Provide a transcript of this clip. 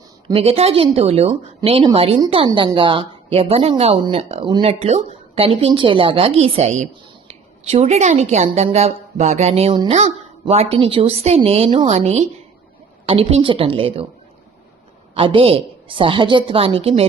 మిగతా జంతువులు నేను మరింత అందంగా, యవ్వనంగా ఉన్నట్లు కనిపించేలాగా గీశాయి. చూడడానికి అందంగా బాగానే ఉన్నా వాటిని చూస్తే నేను అని అనిపించటం లేదు. అదే సహజత్వానికి.